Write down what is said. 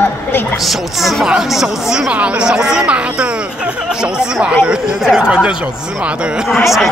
队长。小芝麻，小芝麻，小芝麻的，小芝麻的，这个团叫小芝麻的。小。